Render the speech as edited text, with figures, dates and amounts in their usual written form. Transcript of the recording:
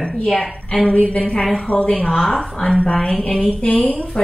Yeah, and we've been kind of holding off on buying anything for